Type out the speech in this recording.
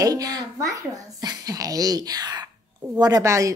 Virus. Hey, what about?